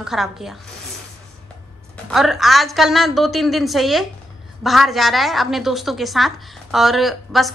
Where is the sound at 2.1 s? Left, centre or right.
Centre.